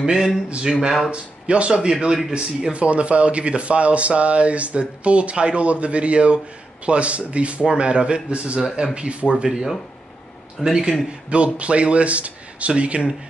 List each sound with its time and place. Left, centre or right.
0.0 s a man's voice: centre
1.1 s speech: right
2.3 s speech: right
10.6 s a man's voice: centre
11.2 s speech: right